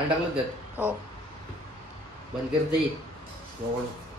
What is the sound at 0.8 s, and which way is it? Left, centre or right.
Speech, centre.